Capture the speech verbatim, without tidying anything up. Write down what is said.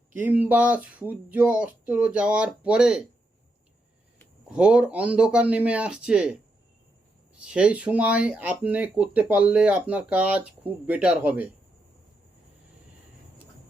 কিংবা সূর্য অস্ত যাওয়ার পরে ঘোর অন্ধকার নেমে আসছে, সেই সময় আপনি করতে পারলে আপনার কাজ খুব বেটার হবে।